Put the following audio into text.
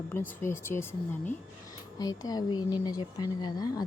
Problems face చేసిందని. అయితే అవి నిన్న చెప్పాను కదా.